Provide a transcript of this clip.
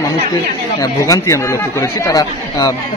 মানুষদের ভোগান্তি আমরা লক্ষ্য করেছি। তারা।